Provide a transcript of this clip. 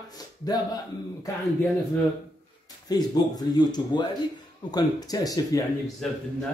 دابا كان عندي أنا في فيسبوك وفي اليوتيوب وهذه، وكنكتشف يعني بزاف الناس.